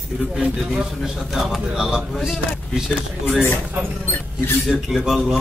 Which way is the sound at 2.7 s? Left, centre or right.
Centre.